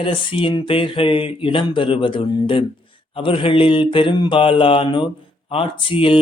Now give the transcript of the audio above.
அரசியின் பெயர்கள் இடம்பெறுவதுண்டு. அவர்களில் பெரும்பாலானோர் ஆட்சியில்.